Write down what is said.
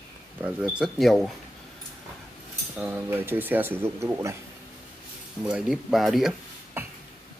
Và được rất nhiều người chơi xe sử dụng cái bộ này. 10 lít 3 đĩa.